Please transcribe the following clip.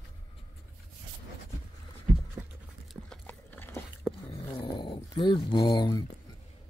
Oh, good morning.